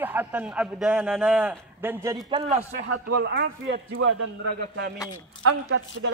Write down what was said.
Sihatan abdanana, dan jadikanlah sehat wal afiat jiwa dan raga kami. Angkat segala